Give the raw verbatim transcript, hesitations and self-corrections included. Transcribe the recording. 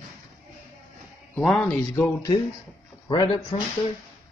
Lonnie's gold tooth, right up front there.